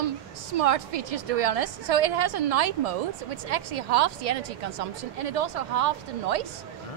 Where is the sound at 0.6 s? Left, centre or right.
Right.